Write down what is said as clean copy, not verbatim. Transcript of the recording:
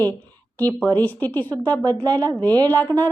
की परिस्थितीसुद्धा बदलायला वेळ लागणार.